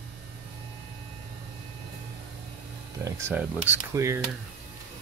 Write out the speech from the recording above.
Backside looks clear.